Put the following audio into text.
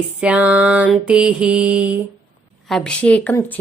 శాంతి. అభిషేకం.